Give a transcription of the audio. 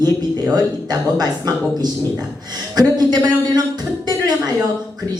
예비되어 있다고 말씀하고 계십니다. 그렇기 때문에 우리는 그때를 향하여.